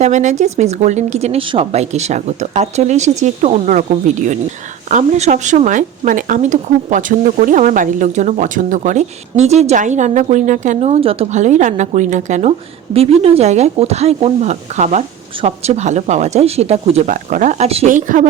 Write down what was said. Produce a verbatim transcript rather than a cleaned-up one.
Banerjee, স্মিস golden কিচেনের সবাইকে স্বাগত। আজ চলে এসেছি একটু অন্যরকম ভিডিও নিয়ে। আমরা সবসময়, মানে আমি তো খুব পছন্দ করি, আমার বাড়ির লোকজনও পছন্দ করে, নিজে যাই রান্না করি না কেন, যত ভালোই রান্না করি না কেন, বিভিন্ন জায়গায় কোথায় কোন খাবার সবচেয়ে ভালো পাওয়া যায় সেটা খুঁজে বার করা, আর সেই খাবার।